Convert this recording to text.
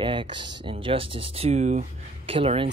X, Injustice 2, Killer